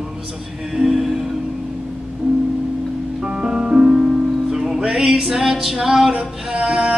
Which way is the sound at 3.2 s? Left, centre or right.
Right.